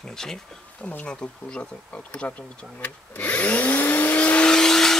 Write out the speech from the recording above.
Śmieci, to można to odkurzaczem wyciągnąć.